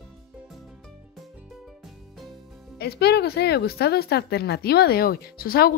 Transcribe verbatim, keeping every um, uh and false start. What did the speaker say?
Espero que os haya gustado esta alternativa de hoy. Si os ha gustado,